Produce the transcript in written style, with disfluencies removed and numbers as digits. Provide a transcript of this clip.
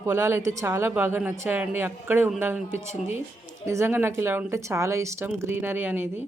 పొలాలు అయితే చాలా బాగా నచ్చాయండి. అక్కడే ఉండాలనిపించింది. నిజంగా నాకు ఇలా ఉంటే చాలా ఇష్టం గ్రీనరీ అనేది.